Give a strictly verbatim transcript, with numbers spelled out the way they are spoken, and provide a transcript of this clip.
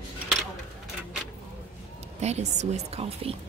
That is Swiss coffee.